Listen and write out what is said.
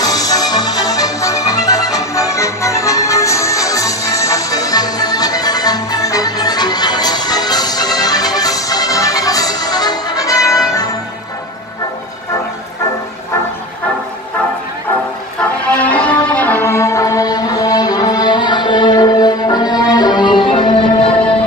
(no speech)